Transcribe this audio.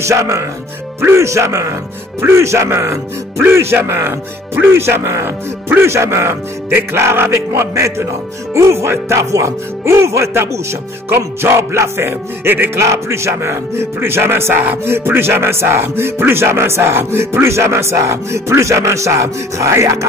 Jamais, plus jamais, plus jamais, plus jamais, plus jamais, plus jamais. Déclare avec moi maintenant. Ouvre ta voix, ouvre ta bouche, comme Job l'a fait, et déclare plus jamais, plus jamais ça, plus jamais ça, plus jamais ça, plus jamais ça, plus jamais ça.